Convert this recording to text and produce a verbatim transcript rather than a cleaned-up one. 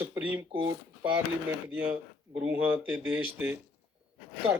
Supreme court, parliament دیاں بروہاں تے دیش دے گھر۔